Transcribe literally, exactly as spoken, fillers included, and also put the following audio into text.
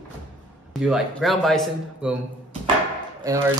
Do like ground bison, boom. In order